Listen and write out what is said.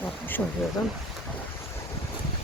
Yapmış oluyorum.